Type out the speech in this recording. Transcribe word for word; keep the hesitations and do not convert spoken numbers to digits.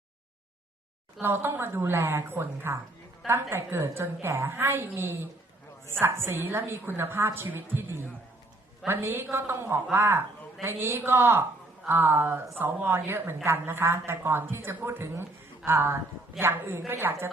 เราต้องมาดูแลคนค่ะ ตั้งแต่เกิดจนแก่ให้มี ศักดิ์ศรีและมีคุณภาพชีวิตที่ดี วันนี้ก็ต้องบอกว่าในนี้ก็เอ่อสวเยอะเหมือนกันนะคะ แต่ก่อนที่จะพูดถึงเอออย่างอื่นก็อยากจะ